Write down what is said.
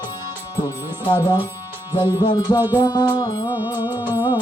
তুমি সারা যাইবার জায়গা না।